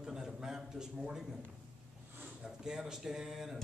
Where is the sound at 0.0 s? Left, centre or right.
Centre.